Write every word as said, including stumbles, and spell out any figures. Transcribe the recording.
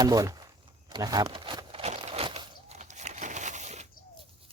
านบน นะครับ